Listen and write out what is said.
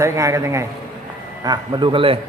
ช้งานกันยังไง อ่ะ มาดูกันเลย